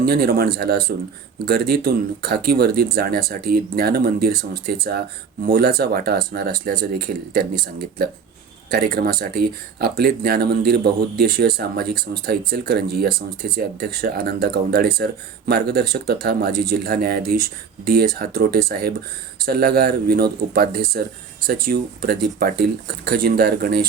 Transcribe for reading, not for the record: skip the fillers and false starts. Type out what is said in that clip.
निर्माण झालं असून गर्दीतून खाकी वर्दीत जाण्यासाठी ज्ञानमंदिर संस्थेचा मोलाचा वाटा असणार असल्याचं देखील त्यांनी सांगितलं. कार्यक्रमासाठी आपले ज्ञानमंदिर बहुउद्देशीय सामाजिक संस्था इचलकरंजी या संस्थेचे अध्यक्ष आनंदा कौंदाळे सर, मार्गदर्शक तथा माजी जिल्हा न्यायाधीश DS Hatrote साहेब, सल्लागार विनोद उपाध्ये सर, सचिव प्रदीप पाटील, खजिनदार गणेश.